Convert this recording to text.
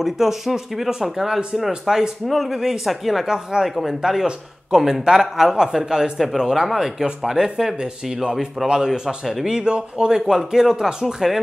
Favoritos, suscribiros al canal si no lo estáis, no olvidéis aquí en la caja de comentarios comentar algo acerca de este programa, de qué os parece, de si lo habéis probado y os ha servido, o de cualquier otra sugerencia.